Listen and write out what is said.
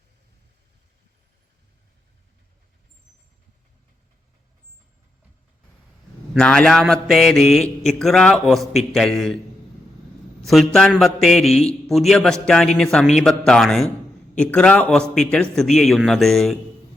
നാലാമത്തേത് ഇഖ്റ ഹോസ്പിറ്റൽ. സുൽത്താൻ ബത്തേരി പുതിയ ബസ് സ്റ്റാൻഡിന് സമീപത്താണ് ഇഖ്റ ഹോസ്പിറ്റൽ സ്ഥിതി ചെയ്യുന്നത്.